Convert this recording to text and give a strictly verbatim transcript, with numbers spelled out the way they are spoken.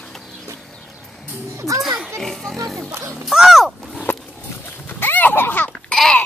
Oh my goodness, Oh!